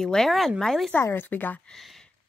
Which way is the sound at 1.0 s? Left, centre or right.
Left.